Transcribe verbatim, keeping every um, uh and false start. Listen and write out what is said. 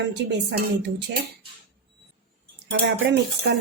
ચમચી બેસન લીધું છે. હવે આપણે મિક્સ કરી.